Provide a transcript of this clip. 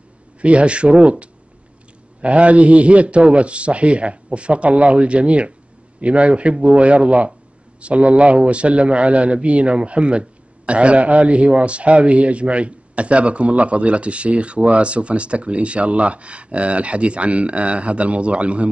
فيها الشروط. فهذه هي التوبة الصحيحة. وفق الله الجميع لما يحب ويرضى. صلى الله وسلم على نبينا محمد وعلى آله وأصحابه أجمعين. أثابكم الله فضيلة الشيخ، وسوف نستكمل إن شاء الله الحديث عن هذا الموضوع المهم.